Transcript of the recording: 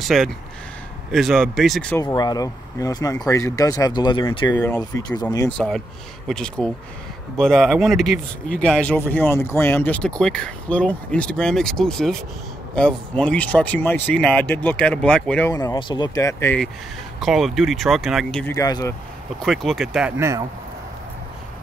Said, is a basic Silverado. You know, it's nothing crazy. It does have the leather interior and all the features on the inside, which is cool. But I wanted to give you guys over here on the gram just a quick little Instagram exclusive of one of these trucks you might see. Now, I did look at a Black Widow, and I also looked at a Call of Duty truck, and I can give you guys a quick look at that now.